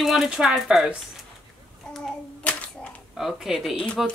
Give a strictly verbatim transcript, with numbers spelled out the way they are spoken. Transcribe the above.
You want to try first? Uh, this one. Okay, the Evil.